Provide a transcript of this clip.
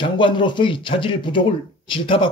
장관으로서의 자질 부족을 질타받고.